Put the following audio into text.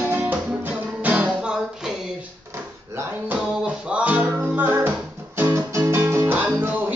We're coming out of our caves, like Noah Farmer. I know.